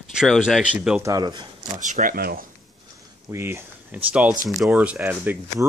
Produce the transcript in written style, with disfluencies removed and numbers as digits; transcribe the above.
This trailer is actually built out of scrap metal. We installed some doors at a big brewery.